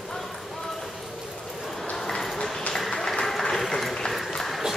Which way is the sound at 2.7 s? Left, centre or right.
Centre.